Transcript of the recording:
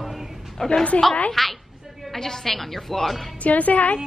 You want to say hi? Oh, hi. I just sang on your vlog. Do you want to say hi?